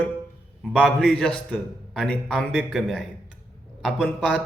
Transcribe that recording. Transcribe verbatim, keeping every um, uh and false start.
बाभळी जास्त आणि आंबे कमी आहेत. आपण पाहत.